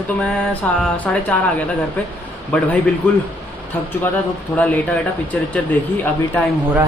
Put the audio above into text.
तो मैं 4:30 आ गया था घर पे, बट भाई बिल्कुल थक चुका था, तो थोड़ा लेटा वेटा पिक्चर विक्चर देखी। अभी टाइम हो रहा।